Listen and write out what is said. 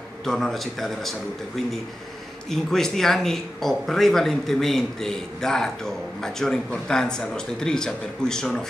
Torno alla città della salute. Quindi in questi anni ho prevalentemente dato maggiore importanza all'ostetricia, per cui sono